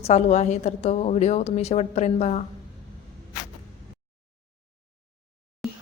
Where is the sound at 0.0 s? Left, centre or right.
Left.